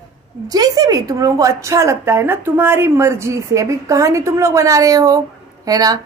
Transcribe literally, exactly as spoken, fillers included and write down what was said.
जैसे भी तुम लोगों को अच्छा लगता है ना, तुम्हारी मर्जी से। अभी कहानी तुम लोग बना रहे हो, है ना।